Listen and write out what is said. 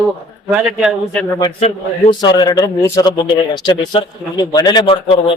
Quality use ಏನಾದ್ರು ಮಾಡಿ sir, 3200, 3300 ಅಷ್ಟೇ ಸರ್. ನೀವು ಮನೇಲೆ ಮಾಡ್ಕೊಡ್ಬೋದು.